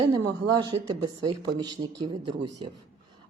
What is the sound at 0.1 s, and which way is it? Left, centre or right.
Speech, centre.